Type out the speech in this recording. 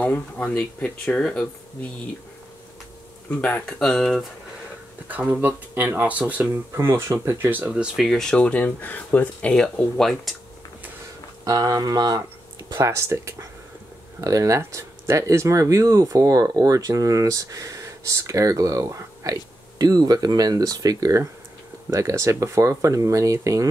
On the picture of the back of the comic book, and also some promotional pictures of this figure showed him with a white plastic. Other than that, that is my review for Origins Scareglow. I do recommend this figure, like I said before, for many things.